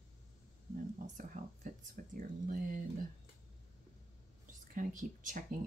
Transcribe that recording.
And then also how it fits with your lid. Just kind of keep checking